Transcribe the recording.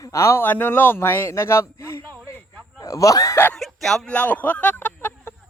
เอาอนุโลมให้นะครับ บ่ จับเรา